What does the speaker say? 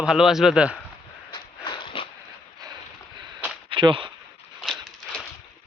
ভালো আসবে তা। চ।